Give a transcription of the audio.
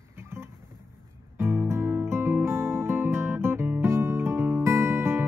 (no speech)